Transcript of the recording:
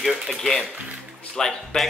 Again. It's like back.